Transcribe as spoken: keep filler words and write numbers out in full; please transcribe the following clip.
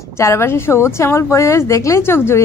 চারপাশে সবুজ শ্যামল পরিবেশ দেখলেই চোখ জুড়িয়ে।